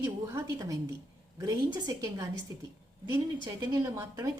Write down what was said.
ఇది ఊహాతీతమైంది, గ్రహించశక్యంగాని స్థితి. దీనిని చైతన్యంలో మాత్రమే.